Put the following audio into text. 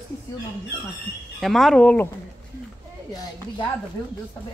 Esqueci o nome disso, mas... É marolo. Ai, ai, obrigada, viu? Deus.